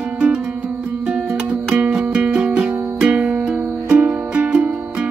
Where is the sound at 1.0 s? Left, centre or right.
Centre.